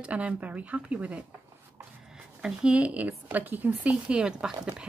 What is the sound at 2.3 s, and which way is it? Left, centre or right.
A woman's voice, centre.